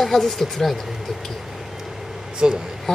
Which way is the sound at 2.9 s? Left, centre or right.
Left.